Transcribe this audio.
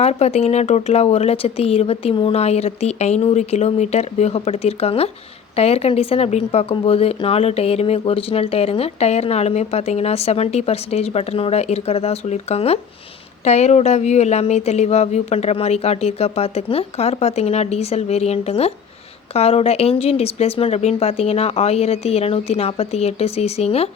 Car பார்த்தீங்கன்னா டோட்டலாக 1,23,500 kilometre உபயோகப்படுத்தியிருக்காங்க. Tyre condition அப்படின்னு பார்க்கும்போது நாலு டயருமே ஒரிஜினல் டயருங்க. டயர் நாலுமே பார்த்தீங்கன்னா 70% பட்டனோட இருக்கிறதா சொல்லியிருக்காங்க. டயரோட வியூ எல்லாமே தெளிவாக வியூ பண்ணுற மாதிரி காட்டியிருக்கா, பார்த்துக்குங்க. கார் பார்த்தீங்கன்னா டீசல் வேரியண்ட்டுங்க. காரோட என்ஜின் டிஸ்பிளேஸ்மெண்ட் அப்படின்னு பார்த்தீங்கன்னா 1248 சிசிங்க.